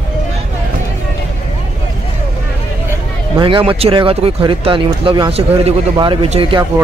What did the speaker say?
महंगा मच्छी रहेगा तो कोई खरीदता नहीं, मतलब यहाँ से खरीदेगा तो बाहर बेचेगा क्या।